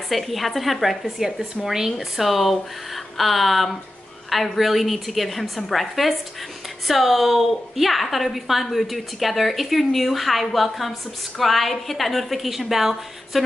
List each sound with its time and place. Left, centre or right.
0.1 s a woman's voice: centre